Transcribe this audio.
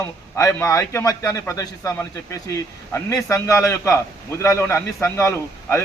మా ఐకమత్యాన్ని ప్రదర్శిస్తామని చెప్పేసి అన్ని సంఘాల యొక్క ముదిరాలోని అన్ని సంఘాలు.